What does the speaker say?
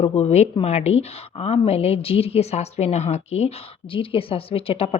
Wait ಮಾಡಿ ಆಮೇಲೆ ಜೀರಿಗೆ ಸಾಸಿವೆನ ಹಾಕಿ, ಜೀರಿಗೆ ಸಾಸಿವೆ ಚಟಪಟ.